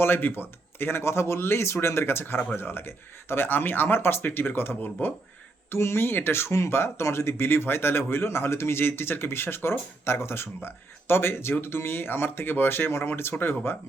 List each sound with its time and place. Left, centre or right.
0.0 s speech: left
5.7 s speech: left